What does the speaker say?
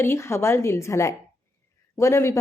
हवालदिल झालाय. वन विभाग.